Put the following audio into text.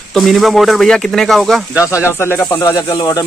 तो minimum order भैया कितने का होगा? 10,000 से लेकर 15,000 का ऑर्डर।